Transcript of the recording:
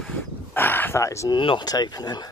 That is not opening.